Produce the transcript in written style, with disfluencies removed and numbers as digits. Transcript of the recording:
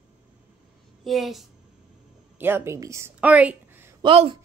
Yes. Yeah, babies. All right. Well,